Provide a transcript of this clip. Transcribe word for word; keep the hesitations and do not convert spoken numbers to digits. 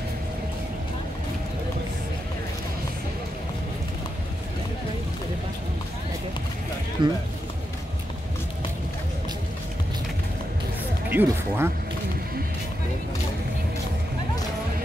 Hmm? Beautiful, huh?